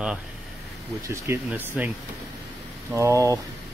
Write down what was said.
which is getting this thing all